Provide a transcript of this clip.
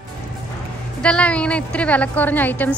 ഇതെല്ലാം ഇങ്ങനെ ഇത്തിരി വില കുറഞ്ഞ ഐറ്റംസ്.